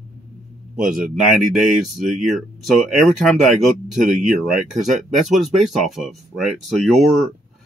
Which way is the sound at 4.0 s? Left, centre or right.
Right.